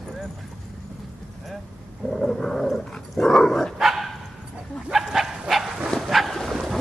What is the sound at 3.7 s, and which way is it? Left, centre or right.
Dog, centre.